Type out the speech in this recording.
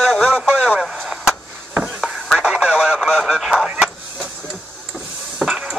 One fireman. Repeat that last message.